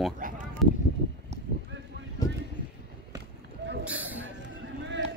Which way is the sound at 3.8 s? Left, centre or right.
Centre.